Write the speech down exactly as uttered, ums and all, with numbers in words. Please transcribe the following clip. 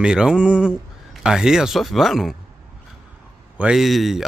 Miraunu aheya swafi vanu wai.